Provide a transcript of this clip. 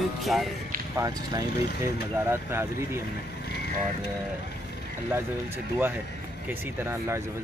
4-5 इस्लामी भाई थे, मज़ारात पर हाज़िरी दी हमने और अल्लाह से दुआ है कि इसी तरह अल्लाह।